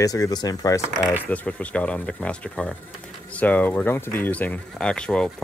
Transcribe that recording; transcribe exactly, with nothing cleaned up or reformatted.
Basically the same price as this, which was got on McMaster-Carr. So we're going to be using actual